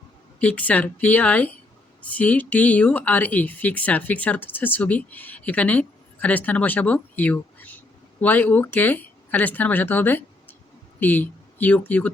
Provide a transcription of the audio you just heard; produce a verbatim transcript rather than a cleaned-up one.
Picture, P I C T U R E, picture, picture হচ্ছে ছবি। এখানে খালি স্থানে বসাবো U. Y O K, খালি স্থানে বসাতে হবে ই, ইউক, ইউক।